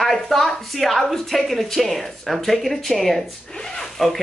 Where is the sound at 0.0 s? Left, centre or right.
Centre.